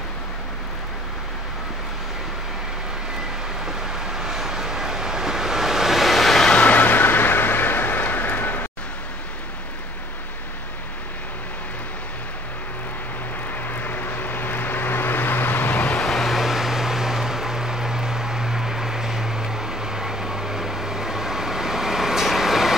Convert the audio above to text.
(no speech)